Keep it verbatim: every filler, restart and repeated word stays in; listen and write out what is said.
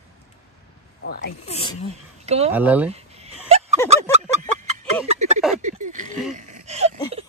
Ay. ¿Cómo? Álale.